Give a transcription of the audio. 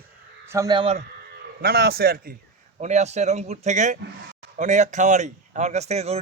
সামনে আমার নানা আছে আর কি, উনি আসছে রংপুর থেকে, উনি এক খামারি, আমার কাছ থেকে গরু।